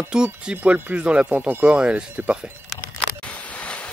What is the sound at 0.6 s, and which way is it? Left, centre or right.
Speech, right.